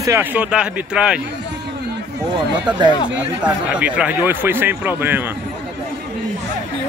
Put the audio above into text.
Você achou da arbitragem? Boa, nota 10. A arbitragem de hoje foi sem problema.